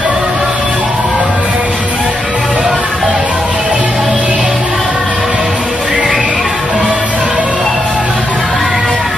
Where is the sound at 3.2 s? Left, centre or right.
Right.